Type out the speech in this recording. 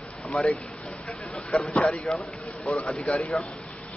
हमारे कर्मचारीगण और अधिकारीगण।